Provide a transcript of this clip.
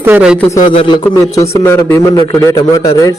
రైతు సోదరులకు, మీరు చూస్తున్నారు భీమన్న టుడే టమాటా రేట్స్.